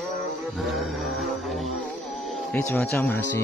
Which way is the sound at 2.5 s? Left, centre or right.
Centre.